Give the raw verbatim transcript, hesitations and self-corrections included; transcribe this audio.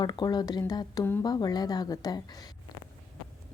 ಪಡ್ಕೊಳ್ಳೋದ್ರಿಂದ ತುಂಬ ಒಳ್ಳೆಯದಾಗುತ್ತೆ.